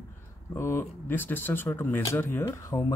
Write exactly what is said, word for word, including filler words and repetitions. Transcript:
So this distance we have to measure here, how much.